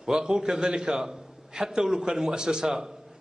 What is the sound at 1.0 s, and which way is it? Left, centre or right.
A man's voice, centre.